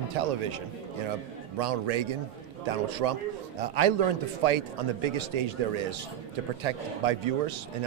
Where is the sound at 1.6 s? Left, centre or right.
Right.